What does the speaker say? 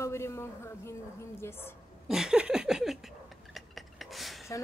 Burimo nk'ingese.